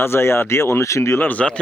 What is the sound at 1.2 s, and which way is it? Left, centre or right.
Speech, left.